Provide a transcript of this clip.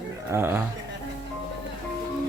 Oo.